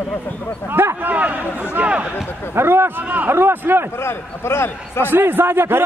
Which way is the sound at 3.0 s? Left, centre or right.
Right.